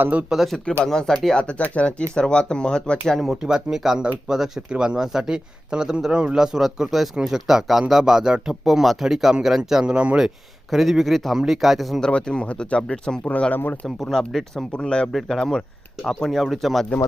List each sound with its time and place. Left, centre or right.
0.0 s speech: right
0.3 s speech: centre
0.9 s speech: centre
1.4 s a man's voice: left
3.4 s speech: centre
9.8 s speech: right
10.2 s speech: centre
11.9 s a man's voice: centre
13.5 s speech: left
13.8 s speech: centre
14.7 s a man's voice: centre
15.1 s speech: centre